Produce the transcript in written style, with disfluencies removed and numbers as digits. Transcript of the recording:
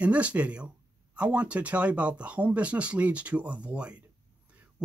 In this video, I want to tell you about the home business leads to avoid.